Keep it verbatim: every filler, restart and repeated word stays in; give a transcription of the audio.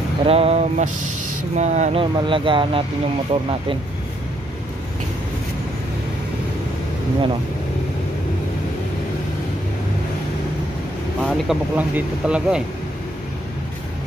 Para mas ma, ano, malagaan natin yung motor natin. Yung ano. Maalikabok lang dito talaga eh.